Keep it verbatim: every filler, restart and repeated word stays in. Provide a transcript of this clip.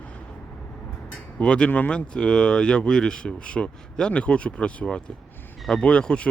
В один момент е, я вирішив, що я не хочу працювати. Або я хочу.